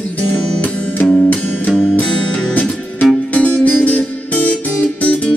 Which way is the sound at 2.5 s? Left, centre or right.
Left.